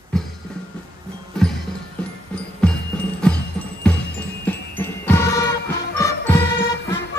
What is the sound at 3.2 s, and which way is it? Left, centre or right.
Music, centre.